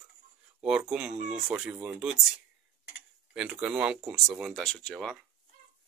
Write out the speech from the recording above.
Oricum nu vor fi vânduți, pentru că nu am cum să vând așa ceva.